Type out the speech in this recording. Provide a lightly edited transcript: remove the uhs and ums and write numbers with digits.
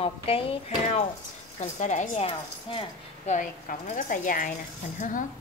Một cái thau mình sẽ để vào ha, rồi cọng nó rất là dài nè, mình hớt.